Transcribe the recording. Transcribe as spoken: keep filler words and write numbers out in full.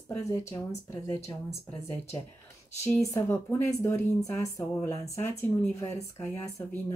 unsprezece, unsprezece, unsprezece și să vă puneți dorința să o lansați în univers ca ea să vină.